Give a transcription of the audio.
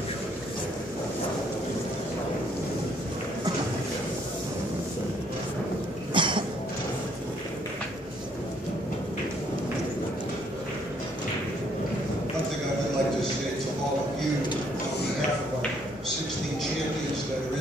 One thing I would like to say to all of you on behalf of our 16 champions that are